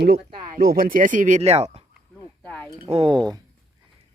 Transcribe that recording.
ลูกเพิ่นเสียชีวิตแล้ว ลูกตาย โอ้